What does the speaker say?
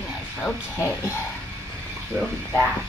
Okay, we'll be back.